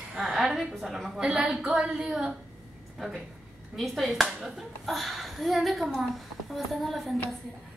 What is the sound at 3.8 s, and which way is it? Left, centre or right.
A woman's voice, centre.